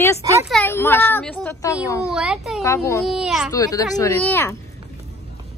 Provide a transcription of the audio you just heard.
Это я Маша, вместо того. Это Кого? Мне. Что это? Дай посмотреть. Мне.